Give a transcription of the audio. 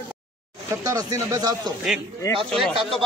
70, 80, 90, 700। एक। 701, 700।